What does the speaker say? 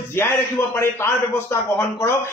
জীয়াই ৰাখিব পাৰি তাৰ ব্যৱস্থা গ্ৰহণ কৰক।